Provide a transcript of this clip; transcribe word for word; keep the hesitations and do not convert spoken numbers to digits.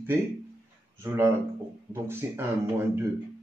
P, je la, donc c'est un moins deux.